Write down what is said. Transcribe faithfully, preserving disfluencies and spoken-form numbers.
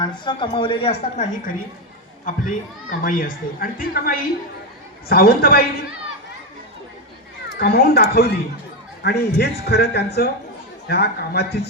माणसं कमावलेली असतात ना, ही खरी आपली कमाई असते आणि ती कमाई सावंतबाईंनी कमावून दाखवली आणि हेच खरं त्यांचं ह्या कामाची.